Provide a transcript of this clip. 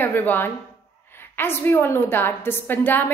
Everyone. As we all know that this pandemic